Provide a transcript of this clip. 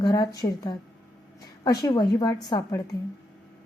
घरात शिरतात अशी वहिवाट सापडते.